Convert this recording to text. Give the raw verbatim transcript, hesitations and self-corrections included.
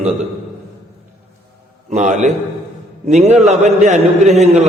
നാല്, നിങ്ങൾ അവന്റെ അനുഗ്രഹങ്ങൾ.